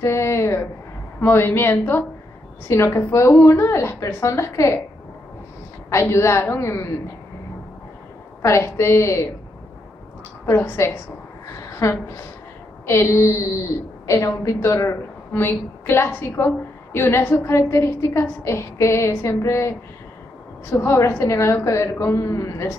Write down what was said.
Este movimiento, sino que fue una de las personas que ayudaron para este proceso. Él era un pintor muy clásico y una de sus características es que siempre sus obras tenían algo que ver con el